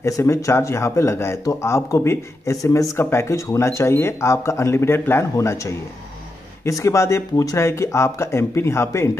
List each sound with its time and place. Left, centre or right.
0.0 s speech: left